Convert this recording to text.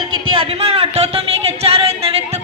किती अभिमान वाटतो, तो मी एका चार ओळीत व्यक्त.